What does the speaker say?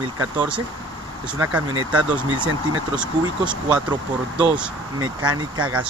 2014. Es una camioneta 2000 centímetros cúbicos, 4x2, mecánica,